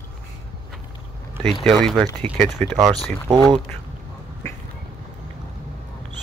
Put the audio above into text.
They deliver ticket with RC boat.